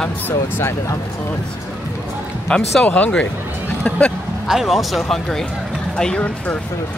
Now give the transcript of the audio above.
I'm so excited. I'm pumped. I'm so hungry. I am also hungry. I yearn for food.